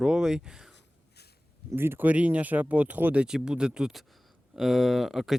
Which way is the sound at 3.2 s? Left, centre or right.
Centre.